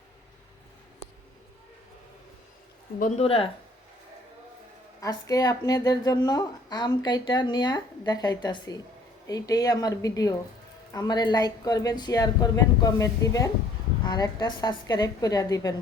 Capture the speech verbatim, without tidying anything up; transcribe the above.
বন্ধুরা, আজকে আপনাদের জন্য আম কাইটা নিয়ে দেখাইতাছি, এইটাই আমার ভিডিও। আমারে লাইক করবেন, শেয়ার করবেন, কমেন্ট দিবেন আর একটা সাবস্ক্রাইব করে দিবেন।